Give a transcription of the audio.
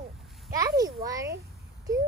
Daddy water.